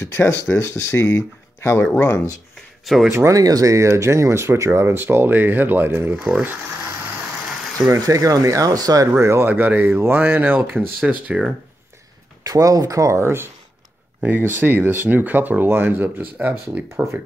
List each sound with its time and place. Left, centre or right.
0.0 s speech: left
2.8 s speech: centre
3.1 s speech: right
7.8 s speech: right
9.2 s speech: right
9.5 s speech: right
12.4 s speech: right
16.9 s speech: right